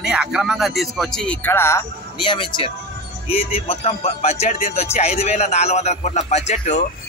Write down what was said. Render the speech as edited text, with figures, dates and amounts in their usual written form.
అక్రమంగా తీసుకొచ్చి ఇక్కడ నియమించారు. ఇది మొత్తం బడ్జెట్ దీనికి వచ్చి 5,400 కోట్ల బడ్జెట్.